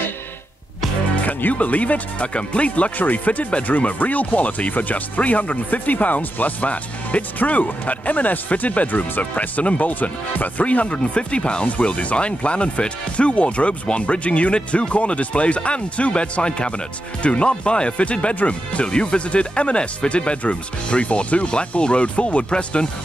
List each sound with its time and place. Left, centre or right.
1.1 s speech: left